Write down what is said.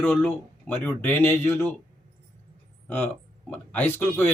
రోడ్లు మరియు డ్రైనేజీలు, హై స్కూల్కు.